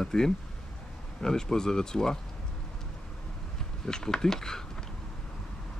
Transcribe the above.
נראה לי יש פה איזה רצועה. יש פה תיק.